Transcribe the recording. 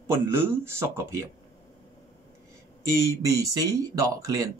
ពន្លឺសុខភាព EBC ដកឃ្លាន។